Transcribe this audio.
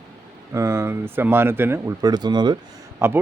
സമ്മാനത്തിന് ഉൾപ്പെടുത്തുന്നത്. അപ്പോൾ.